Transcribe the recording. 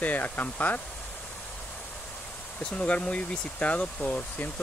Acampar. Es un lugar muy visitado por cientos